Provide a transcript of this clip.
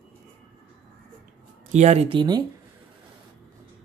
या रीतीने.